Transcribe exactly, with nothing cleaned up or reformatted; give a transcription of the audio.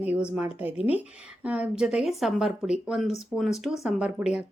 Use ಮಾಡ್ತಾಯಿದ್ದೀನಿ. ಜೊತೆಗೆ ಸಾಂಬಾರು ಪುಡಿ ಒಂದು ಸ್ಪೂನಷ್ಟು ಸಾಂಬಾರು ಪುಡಿ.